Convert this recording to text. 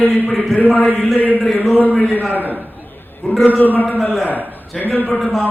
இப்படி பெருமழை இல்லை என்று எல்லோரும் எழுதினார்கள். குன்றத்தூர் மட்டுமல்ல, செங்கல்பட்டு.